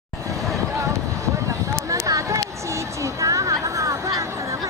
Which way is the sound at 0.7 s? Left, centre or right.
Right.